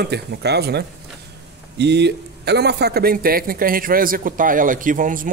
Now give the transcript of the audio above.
Hunter, no caso, né? E ela é uma faca bem técnica, a gente vai executar ela aqui, vamos